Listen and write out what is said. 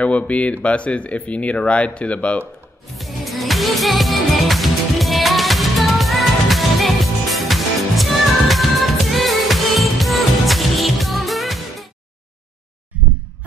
There will be buses if you need a ride to the boat.